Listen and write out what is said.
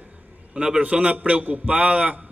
Una persona preocupada.